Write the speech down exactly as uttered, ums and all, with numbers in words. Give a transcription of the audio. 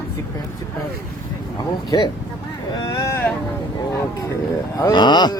สิบแปดสิบแปดโอเค โอเค อ่า